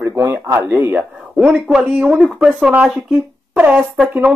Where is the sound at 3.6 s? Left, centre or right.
Centre.